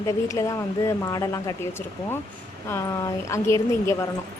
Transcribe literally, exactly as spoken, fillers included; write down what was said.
இந்த வீட்டில் தான் வந்து மாடெல்லாம் கட்டி வச்சுருப்போம். அங்கேருந்து இங்கே வரணும்.